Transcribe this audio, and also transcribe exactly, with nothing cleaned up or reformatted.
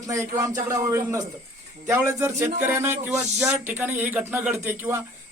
नाही किंवा आमच्याकडे अवेलेबल नसतं. त्यावेळेस जर शेतकऱ्यांना किंवा ज्या ठिकाणी ही घटना घडते किंवा.